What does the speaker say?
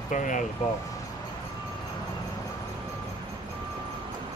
Thrown out of the bar.